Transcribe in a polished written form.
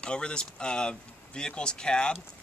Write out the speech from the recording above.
Over this vehicle's cab.